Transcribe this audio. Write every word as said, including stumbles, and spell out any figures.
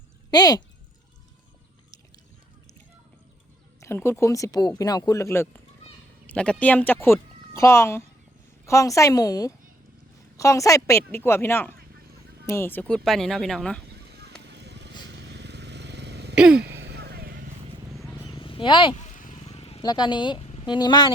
นี่ เพิ่นขุดคุ้มสิปลูกพี่น้องขุดเลิกๆแล้วก็เตรียมจะขุดคลอง คลองไส้หมู คลองไส้เป็ดดีกว่าพี่น้อง นี่สิขุดไปนี่เนาะพี่น้องเนาะ นี่เฮ้ย แล้วก็นี้นี่นี่มา